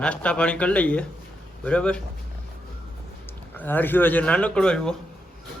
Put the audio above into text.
નાસ્તા પાણી કરી લઈએ, બરાબર. હર્ષિયો છે નાનકડો એવો.